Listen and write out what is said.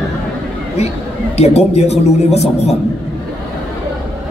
อุ๊ยเกียร์ก้มเยอะเขารู้เลยว่าสองขวัญ